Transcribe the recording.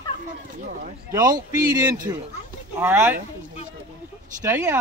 Don't feed into it. All right? Stay out.